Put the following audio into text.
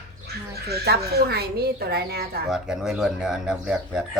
มาชัวร์ จับคู่ให้มีตัวใดแน่จ้ะ กอดกันไว้ล้วนแล้วอันดับแรก8